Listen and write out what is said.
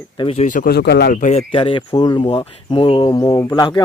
તમે જોઈ શકો છો કે લાલભાઈ અત્યારે ફૂલ પેલા કે.